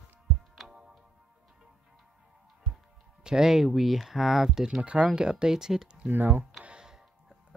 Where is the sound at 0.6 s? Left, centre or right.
Centre.